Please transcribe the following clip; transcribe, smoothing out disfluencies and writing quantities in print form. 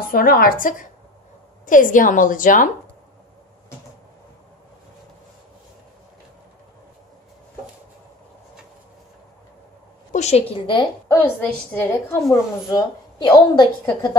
Sonra artık tezgahıma alacağım. Bu şekilde özleştirerek hamurumuzu bir 10 dakika kadar.